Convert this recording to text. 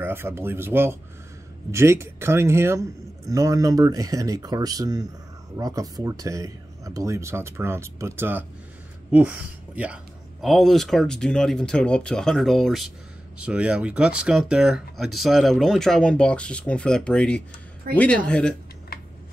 I believe, as well. Jake Cunningham, non-numbered, and a Carson Roccaforte, I believe is how it's pronounced. But, oof, yeah. All those cards do not even total up to $100. So, yeah, we got skunked there. I decided I would only try one box, just going for that Brady. We didn't hit it.